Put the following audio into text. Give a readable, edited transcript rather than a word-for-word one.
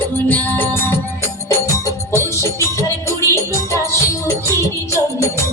না। পৌষ পিঠার গুড়ি কোটা সুখীর জমি।